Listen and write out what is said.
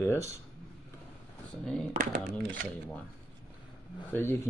This. See, let me show you one. So you can.